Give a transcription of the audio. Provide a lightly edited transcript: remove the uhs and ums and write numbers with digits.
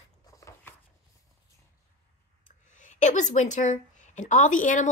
It was winter, and all the animals